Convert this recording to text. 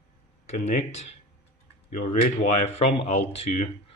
Connect your red wire from L2